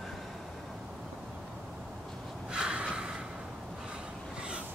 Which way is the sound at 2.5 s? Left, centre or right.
Centre.